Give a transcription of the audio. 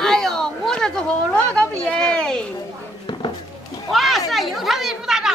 哎呦，我这做活了搞不耶！哇塞，又他的猪大。